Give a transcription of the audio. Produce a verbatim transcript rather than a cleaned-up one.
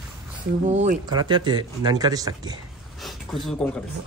すごい。空手屋って何科でしたっけ？苦痛根科です。